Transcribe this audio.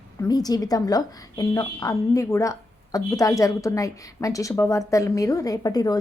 మీ జీవితంలో ఎన్నో అన్నీ కూడా అద్భుతాలు జరుగుతున్నాయి. మంచి శుభవార్తలు మీరు రేపటి రోజు.